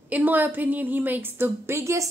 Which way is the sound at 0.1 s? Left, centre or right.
Right.